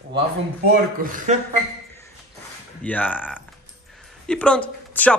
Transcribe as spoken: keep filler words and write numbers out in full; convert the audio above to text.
Lava um porco. Yeah. E pronto, tchau.